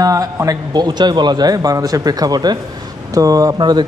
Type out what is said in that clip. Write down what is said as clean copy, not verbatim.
অনেক উঁচাই বলা যায় বাংলাদেশের প্রেক্ষাপটে। তো আপনারা।